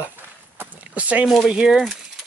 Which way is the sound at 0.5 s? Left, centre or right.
Right.